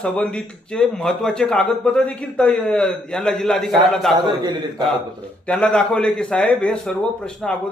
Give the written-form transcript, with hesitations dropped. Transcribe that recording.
संबंधितचे महत्वाचे कागदपत्र देखील यांना जिल्हाधिकाऱ्याला दाखवले. सादर केलेले आहेत कागदपत्र. त्यांना दाखवले की साहेब, हे सर्व प्रश्न अगोदर.